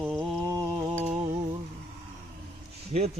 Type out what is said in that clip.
সে।